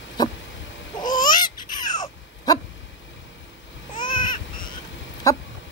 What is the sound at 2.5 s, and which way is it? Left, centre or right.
Dog, centre.